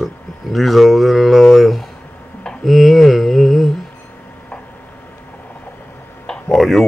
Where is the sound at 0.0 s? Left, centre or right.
Centre.